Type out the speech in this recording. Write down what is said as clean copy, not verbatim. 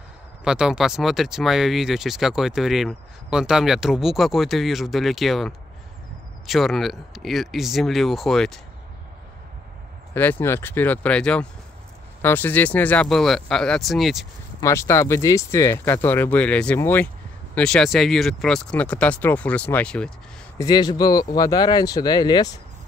Потом посмотрите мое видео через какое-то время. Вон там я трубу какую-то вижу вдалеке, вон. Черный из земли выходит. Давайте немножко вперед пройдем. Потому что здесь нельзя было оценить масштабы действия, которые были зимой. Но сейчас я вижу, просто на катастрофу уже смахивает. Здесь же была вода раньше, да, и лес.